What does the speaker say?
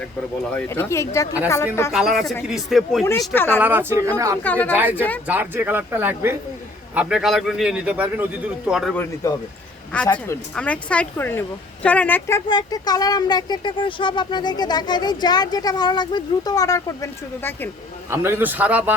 একবার বলা হয় এটা। এটা কি exactly আর আজকে কিন্তু কালার আছে 30 থেকে 35টা কালার আছে এখানে। আপনি যার যে কালারটা লাগবে আপনি কালারগুলো নিয়ে নিতে পারবেন, অতি দ্রুত অর্ডার করে নিতে হবে। আচ্ছা, আমরা এক সাইড করে নেব। চলেন একটার পর একটা কালার আমরা একটা একটা করে সব আপনাদেরকে দেখাই দেই। যার যেটা ভালো লাগবে দ্রুত অর্ডার করবেন। শুধু দেখেন, আমরা কিন্তু সারা